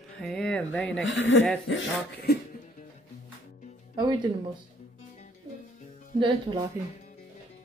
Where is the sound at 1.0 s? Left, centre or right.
Left.